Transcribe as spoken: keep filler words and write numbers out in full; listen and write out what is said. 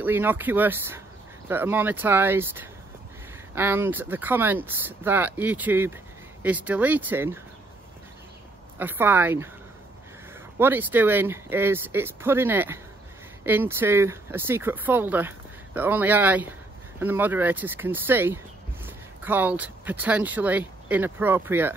Innocuous that are monetized, and the comments that YouTube is deleting are fine. What it's doing is it's putting it into a secret folder that only I and the moderators can see, called potentially inappropriate.